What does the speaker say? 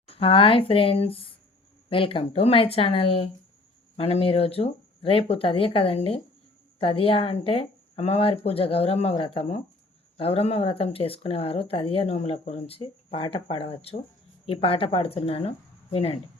Hi friends, welcome to my channel. మనం ఈరోజు రేపు తదియ కదండి. తదియ అంటే అమ్మవారి పూజ, గౌరమ్మ వ్రతము. గౌరమ్మ వ్రతం చేసుకునేవారు తదియ నోముల గురించి పాట పాడవచ్చు. ఈ పాట పాడుతున్నాను, వినండి.